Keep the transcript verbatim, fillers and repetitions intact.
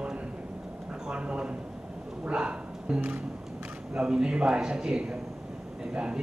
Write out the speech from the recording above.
นท์ นครนนท์สวนกุหลาบ เรามีนโยบายชัดเจนครับ ในการที่